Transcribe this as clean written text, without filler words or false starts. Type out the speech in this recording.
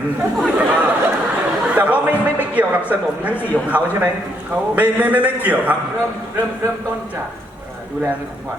แต่ว่าไม่ไปเกี่ยวกับสนมทั้งสี่ของเขาใช่ไหมเขา ไม่เกี่ยวครับ เริ่มต้นจากดูแลสนมก่อน